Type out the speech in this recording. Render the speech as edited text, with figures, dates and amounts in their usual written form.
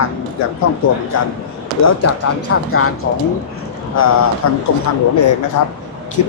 อย่างคล่องตัวเหมือนกัน แล้วจากการคาดการณ์ของ ทางกรมทางหลวงเองนะครับคิด